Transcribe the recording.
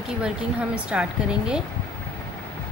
की वर्किंग हम स्टार्ट करेंगे।